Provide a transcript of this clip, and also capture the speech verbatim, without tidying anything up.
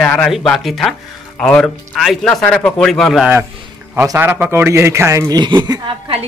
अभी बाकी था और इतना सारा पकौड़ी बन रहा है और सारा पकौड़ी यही खाएंगी। आप खाली।